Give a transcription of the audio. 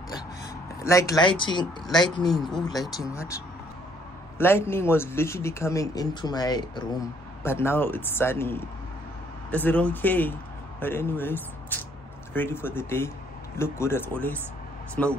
Like lightning, oh, lighting, what? Lightning was literally coming into my room, but now it's sunny. Is it okay? But anyways, ready for the day. Look good as always. Smell.